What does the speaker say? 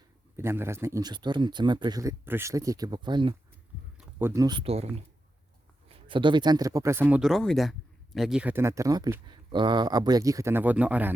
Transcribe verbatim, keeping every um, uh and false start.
Підемо зараз на іншу сторону. Це ми пройшли, пройшли тільки буквально одну сторону. Садовий центр попри саму дорогу йде, як їхати на Тернопіль, е, або як їхати на водну арену.